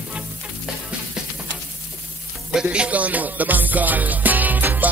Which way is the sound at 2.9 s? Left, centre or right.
Right.